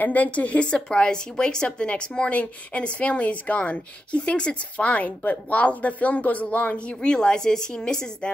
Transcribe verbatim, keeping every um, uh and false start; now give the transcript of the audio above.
And then to his surprise, he wakes up the next morning and his family is gone. He thinks it's fine, but while the film goes along, he realizes he misses them.